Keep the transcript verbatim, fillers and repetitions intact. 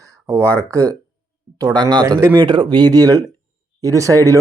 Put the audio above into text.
Work തുടങ്ങാത്തത്. രണ്ട് metre വീതിയിൽ ഇരു സൈഡിലും.